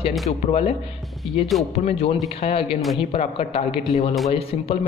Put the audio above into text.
यानी कि ऊपर वाले ये जो ऊपर में जोन दिखाया अगेन वहीं पर आपका टारगेट लेवल होगा। ये सिंपल।